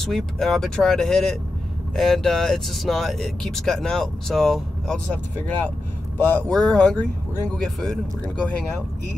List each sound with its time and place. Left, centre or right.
0.0 s speech: centre
6.1 s speech: left
6.5 s speech: centre
6.8 s speech: left
7.6 s speech: centre